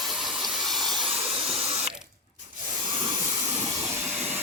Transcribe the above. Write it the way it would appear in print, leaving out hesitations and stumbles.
(no speech)